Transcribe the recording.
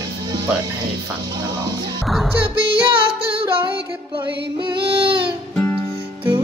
เปิดให้ฟังตลอด มันจะไปยากอะไรแค่ปล่อยมือ ก็